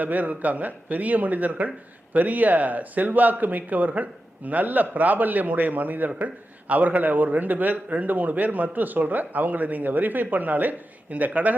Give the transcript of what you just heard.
பேர் இருக்காங்க. பெரிய மனிதர்கள், பெரிய செல்வாக்கு மிக்கவர்கள், நல்ல பிராபல்யமுடைய மனிதர்கள். அவர்களை ஒரு 2-3 பேர் மட்டும் சொல்கிறேன். அவங்கள நீங்கள் வெரிஃபை பண்ணாலே இந்த கடக.